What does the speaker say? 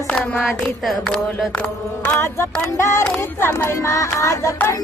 समाधीत बोलतो. आज पंढरीचा महिमा, आज.